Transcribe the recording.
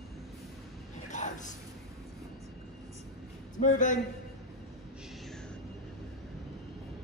Here it goes. It's moving.